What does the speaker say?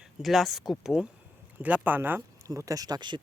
Dla skupu, dla pana, bo też tak się